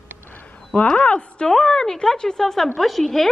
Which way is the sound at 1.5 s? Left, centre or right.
Centre.